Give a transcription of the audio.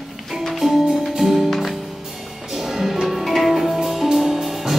(no speech)